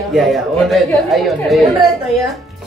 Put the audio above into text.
Ya, un reto, hay un reto. Un reto, ya.